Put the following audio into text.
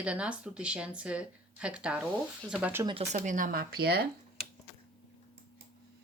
11 tysięcy hektarów. Zobaczymy to sobie na mapie.